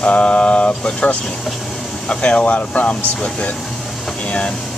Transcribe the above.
But trust me, I've had a lot of problems with it, and